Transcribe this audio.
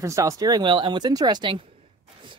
Style steering wheel. And what's interesting,